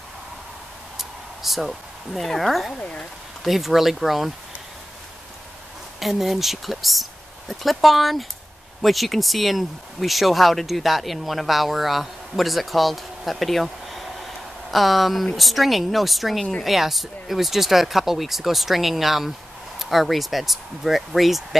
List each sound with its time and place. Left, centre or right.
0.9 s a sound: centre
2.8 s speech: centre
3.4 s speech: centre
5.9 s speech: centre